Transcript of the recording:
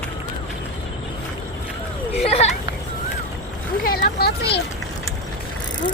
โอเคล็อกรถสิ